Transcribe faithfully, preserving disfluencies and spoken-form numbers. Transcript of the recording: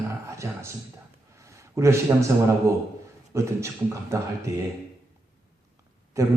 하지 않았습니다. 우리가 신앙생활하고 어떤 직분 감당할 때에 때로는.